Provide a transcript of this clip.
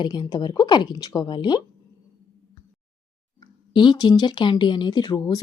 కరిగేంత వరకు కరిగించుకోవాలి. ఈ ginger candy అనేది రోజు.